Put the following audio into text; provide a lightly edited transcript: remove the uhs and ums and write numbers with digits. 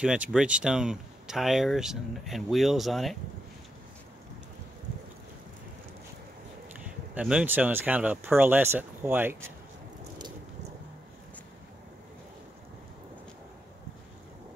2-inch Bridgestone tires and wheels on it. The Moonstone is kind of a pearlescent white.